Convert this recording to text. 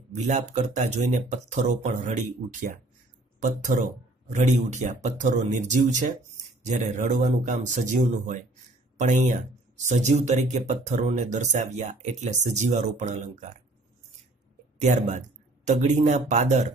વિલાપ કરતા જોઈને પથ્થરો પણ રડી ઉઠ્યા. પથ્થરો રડી ઉઠ્યા. પથ્થરો નિર્જીવ છે, જ્યારે રડવાનું કામ સજીવનું હોય, પણ અહીંયા સજીવ તરીકે પથ્થરોને દર્શાવ્યા એટલે સજીવારોપણ અલંકાર. ત્યારબાદ તગડીના પાદર.